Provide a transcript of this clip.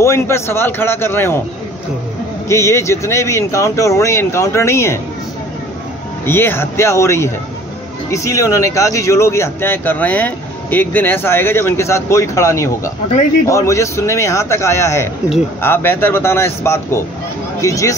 वो इन पर सवाल खड़ा कर रहे हो कि ये जितने भी इनकाउंटर हो रहे हैं, इनकाउंटर नहीं है, ये हत्या हो रही है। इसीलिए उन्होंने कहा कि जो लोग ये हत्याएं कर रहे हैं, एक दिन ऐसा आएगा जब इनके साथ कोई खड़ा नहीं होगा। और मुझे सुनने में यहाँ तक आया है, आप बेहतर बताना इस बात को, कि जिस